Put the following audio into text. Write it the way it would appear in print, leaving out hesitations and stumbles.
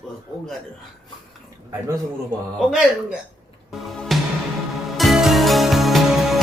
꽁가루. 알면서 물어봐. 꽁가루.